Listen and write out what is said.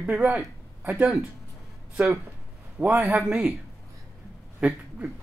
You'd be right. I don't. So why have me?